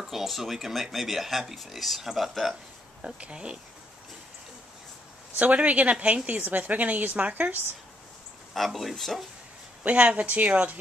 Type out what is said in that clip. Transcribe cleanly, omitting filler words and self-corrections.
So we can make maybe a happy face. How about that? Okay. So what are we going to paint these with? We're going to use markers? I believe so. We have a 2-year-old here.